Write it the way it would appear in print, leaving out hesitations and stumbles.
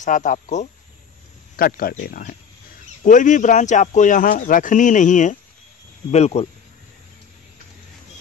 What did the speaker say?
साथ आपको कट कर देना है। कोई भी ब्रांच आपको यहाँ रखनी नहीं है बिल्कुल।